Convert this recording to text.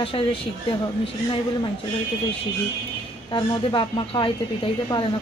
বাসায় যে শিখতে হয়, মেশিন নাই বলে মানুষের বাড়িতে যে শিখি, তার মধ্যে বাপ মা খাওয়াইতে পিটাইতে পারে না।